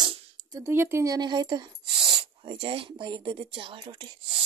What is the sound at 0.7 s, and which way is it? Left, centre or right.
Speech, right.